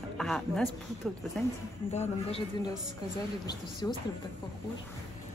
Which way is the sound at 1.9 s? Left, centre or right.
Centre.